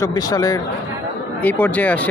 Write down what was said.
24 সালের এই পর্যায়ে আসে।